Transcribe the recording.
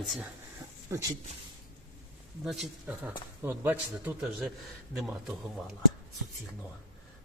Значить, ага, от бачите, тут вже нема того вала суцільного.